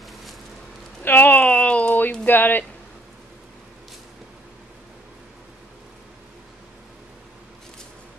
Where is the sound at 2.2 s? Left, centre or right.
Left.